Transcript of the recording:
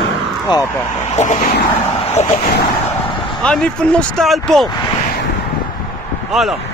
بابا راني في النص تاع ال pont. Voilà.